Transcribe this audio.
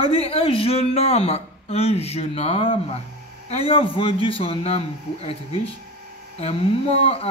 On dit un jeune homme ayant vendu son âme pour être riche, est mort.